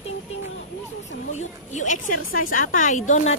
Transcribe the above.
Ting ting, mo you exercise atay. Do not.